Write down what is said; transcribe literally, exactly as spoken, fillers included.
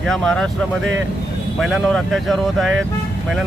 या महाराष्ट्रामध्ये महिलांवर अत्याचार होत आहेत, महिलांना.